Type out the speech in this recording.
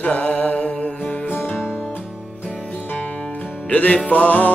Do they fall?